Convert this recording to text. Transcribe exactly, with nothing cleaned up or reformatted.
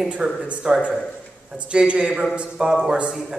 Interpreted Star Trek. That's J J. Abrams, Bob Orci, and